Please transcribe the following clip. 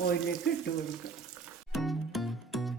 ഓയിലേക്ക് ഇട്ട് കൊടുക്കുക.